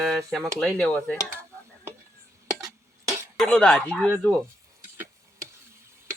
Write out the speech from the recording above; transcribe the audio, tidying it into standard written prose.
શેમક લઈ લેવો છે. કેટલો દાજી જોઈએ જુઓ.